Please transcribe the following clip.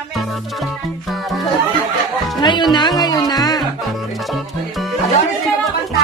Ngayon na, ngayon na.